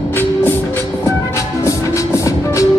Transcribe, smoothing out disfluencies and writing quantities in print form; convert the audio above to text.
(no speech)